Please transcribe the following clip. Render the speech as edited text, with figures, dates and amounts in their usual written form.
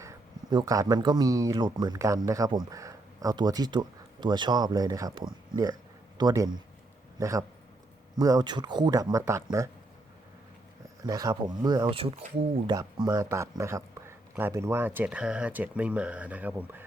มีโอกาสมันก็มีหลุดเหมือนกันนะครับผม เอาตัวที่ตัวชอบเลยนะครับผมเนี่ยตัวเด่น นะครับ เมื่อเอาชุดคู่ดับมาตัด นะครับผมเมื่อเอาชุดคู่ดับมาตัดนะครับ กลายเป็นว่า 7557 ไม่มานะครับผม